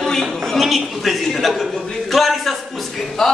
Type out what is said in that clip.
Nu nimic nu prezintă. Dacă clar i s-a spus că...